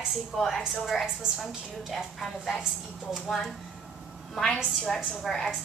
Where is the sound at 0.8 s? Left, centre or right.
Centre.